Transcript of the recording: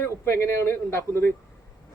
ഉപ്പ് എങ്ങനെയാണ് ഉണ്ടാക്കുന്നത്?